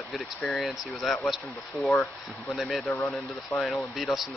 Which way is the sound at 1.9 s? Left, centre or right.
Left.